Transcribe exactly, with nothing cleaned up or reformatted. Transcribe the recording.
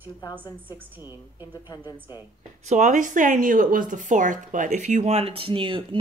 two thousand sixteen, Independence Day. So obviously I knew it was the fourth, but if you wanted to knew,